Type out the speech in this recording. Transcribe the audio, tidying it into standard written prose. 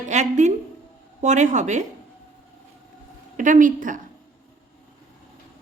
একদিন পরে হবে, এটা মিথ্যা।